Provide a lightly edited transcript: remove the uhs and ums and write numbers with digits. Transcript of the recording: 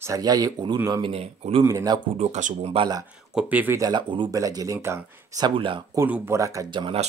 Sariya ye olu nɔ minɛ, olu minɛna k'u don kasobonba la, ko PV dala olu bɛɛ lajɛlen kan, sabula k'olu bɔra ka jamana.